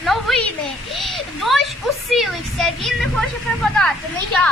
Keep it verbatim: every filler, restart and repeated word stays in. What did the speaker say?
Новини. Дощ усилився, він не хоче пропадати, не я.